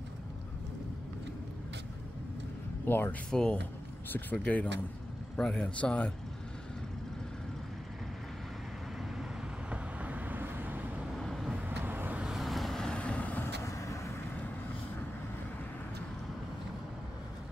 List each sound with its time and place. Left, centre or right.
2.8 s speech: left
3.3 s speech: centre
4.1 s speech: left
9.7 s vehicle: centre
11.0 s vehicle: centre
11.5 s vehicle: right
12.2 s vehicle: centre
13.6 s vehicle: left